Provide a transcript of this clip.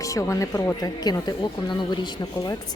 Якщо ви не проти кинути оком на новорічну колекцію.